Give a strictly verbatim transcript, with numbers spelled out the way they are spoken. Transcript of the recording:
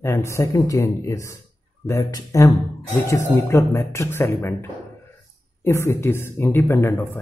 And second change is that M, which is nuclear matrix element, if it is independent of